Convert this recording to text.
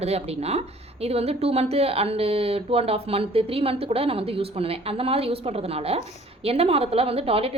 அப்படின்னா இது வந்து 2 month and 2.5 month, 3 month கூட நான் வந்து யூஸ் பண்ணுவேன். அந்த மாதிரி யூஸ் பண்ணுறதுனால எந்த மாதத்தில் வந்து டாய்லெட்.